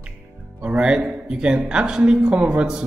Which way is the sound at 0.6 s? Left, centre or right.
Centre.